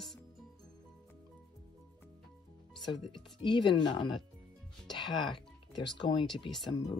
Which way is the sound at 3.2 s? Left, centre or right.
Centre.